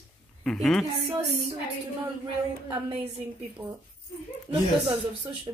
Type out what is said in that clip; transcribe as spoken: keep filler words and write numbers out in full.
Mm-hmm. It is so sweet to know real amazing people. Not Yes. those ones of social.